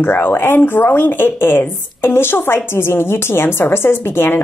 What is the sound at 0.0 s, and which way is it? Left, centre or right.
Speech, left.